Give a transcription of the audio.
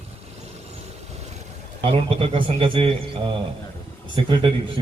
मालवण पत्रकार संघाचे सेक्रेटरी श्री.